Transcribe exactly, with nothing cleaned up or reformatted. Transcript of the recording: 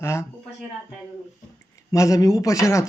हा. उपाशी राहताय तुम्ही. माझा मी उपाशी राहतो.